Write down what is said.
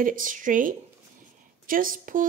Get it straight. Just pull